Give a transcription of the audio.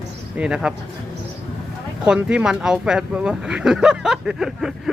นี่นะครับ คนที่มันเอาแฟน